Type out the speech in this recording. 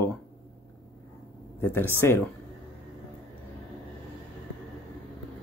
De tercero.